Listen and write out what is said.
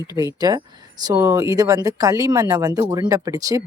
Weight. So இது வந்து களிமண்ணை வந்து உருண்டை பிடிச்சி.